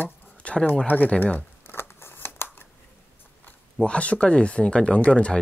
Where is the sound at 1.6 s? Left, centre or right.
Left.